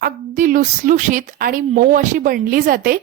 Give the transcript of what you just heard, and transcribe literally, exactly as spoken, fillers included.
अगदी लुसलुशीत आणि मऊ अशी बनली जाते.